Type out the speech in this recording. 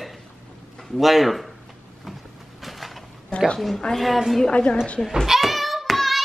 Later. Go. I have you. I got you. Oh my